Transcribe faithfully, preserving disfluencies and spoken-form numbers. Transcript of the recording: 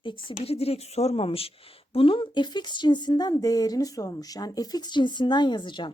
Eksi biri direkt sormamış. Bunun fx cinsinden değerini sormuş. Yani fx cinsinden yazacağım.